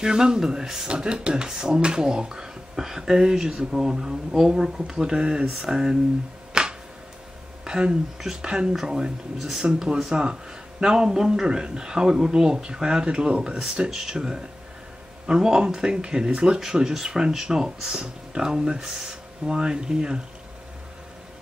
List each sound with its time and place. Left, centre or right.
0.0 s speech: centre
6.5 s a sound: centre
7.6 s speech: centre